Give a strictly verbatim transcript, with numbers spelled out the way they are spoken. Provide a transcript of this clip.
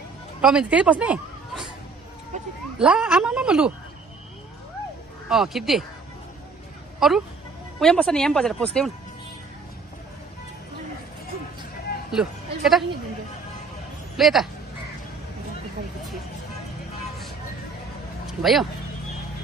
टमेन्जी त्यही बस्ने। ला आमामा लु अँ खिच्दे। अरू उहाँ बस्छ नि, यहाँ बसेर पोस्देऊ न। लु यता, लु यता भयो।